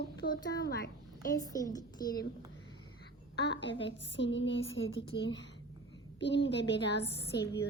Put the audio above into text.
Doktordan var. En sevdiklerim. Aa evet, senin en sevdiklerin. Benim de biraz seviyorum.